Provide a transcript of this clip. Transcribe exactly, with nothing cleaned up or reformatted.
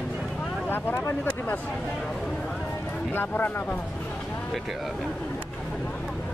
Lapor apa ini tadi, Mas? Laporan apa, Mas? P D A M.